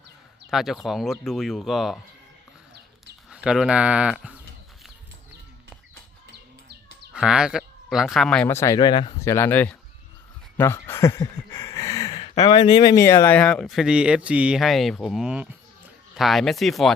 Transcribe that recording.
ถ้าเจ้าของรถดูอยู่ก็ กรุณา หาหลังคาใหม่มาใส่ด้วยนะ เสียรันเอ้ย เนาะ วันนี้ไม่มีอะไรครับพอดี FC ให้ผมถ่ายเมสซี่ฟอร์ด